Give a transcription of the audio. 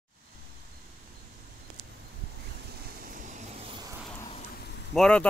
Moro.